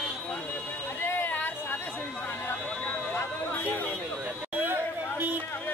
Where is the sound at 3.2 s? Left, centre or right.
Left.